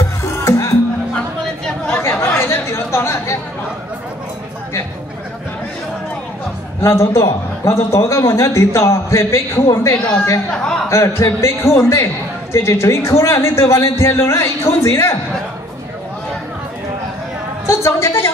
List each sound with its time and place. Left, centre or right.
0.2 s music: left
2.0 s chatter: left
6.8 s a man's voice: left
10.5 s speech: centre
10.9 s a man's voice: left
17.6 s a woman's voice: left